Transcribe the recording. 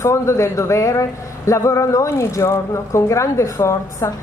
Fondo del dovere lavorano ogni giorno con grande forza.